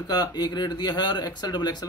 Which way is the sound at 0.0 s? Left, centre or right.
Left.